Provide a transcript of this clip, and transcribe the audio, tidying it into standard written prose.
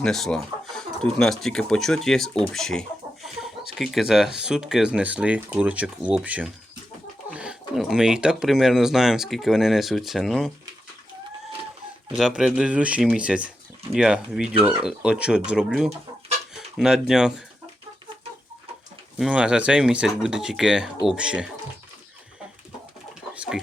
Знесла. Тут у нас тільки подсчёт є общий. Скільки за сутки знесли курочок в общем. Ну, ми і так примерно знаємо, скільки вони несуться. Ну, за предыдущий місяць я відео отчёт зроблю на днях. Ну, а за цей місяць буде тільки обще. Скільки.